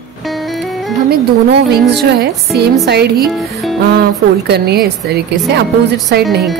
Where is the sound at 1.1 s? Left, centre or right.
Right.